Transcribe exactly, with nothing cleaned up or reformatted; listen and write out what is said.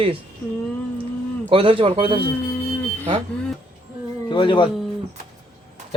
কবে ধরেছে বল, কবে ধরেছে? হ্যাঁ, কি বলছে বল।